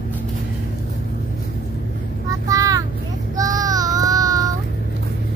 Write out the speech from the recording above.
Papang, let's go.